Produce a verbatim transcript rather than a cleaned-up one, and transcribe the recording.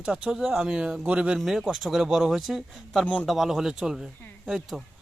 চাচ্ছ যে আমি গরিবের মেয়ে, কষ্ট করে বড় হয়েছি, তার মনটা ভালো হলে চলবে, এই তো।